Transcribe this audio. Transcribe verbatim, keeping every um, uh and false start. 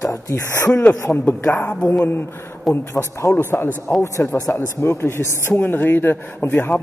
Die Fülle von Begabungen und was Paulus da alles aufzählt, was da alles möglich ist, Zungenrede. Und wir haben